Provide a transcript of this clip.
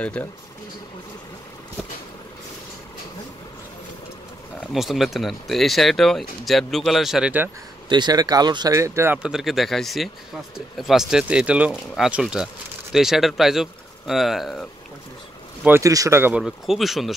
এটা মুসলিম বেতে নেন। তো এই শাড়িটাও jet blue colour শাড়িটা। তো এই শাড়িটা কালোর শাড়িটা আপনাদেরকে দেখাইছি ফার্স্টে। তো এটা হলো আঁচলটা। তো এই শাড়িটার প্রাইসও 3500 টাকা পড়বে। খুবই সুন্দর।